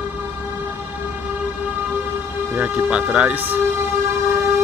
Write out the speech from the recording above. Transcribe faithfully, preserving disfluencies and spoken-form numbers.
Vem aqui para trás.